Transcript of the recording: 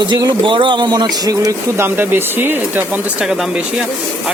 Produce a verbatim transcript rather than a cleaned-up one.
যেগুলো বড় আমার মনে হচ্ছে সেগুলো একটু দামটা বেশি, এটা পঞ্চাশ টাকা দাম বেশি। আর।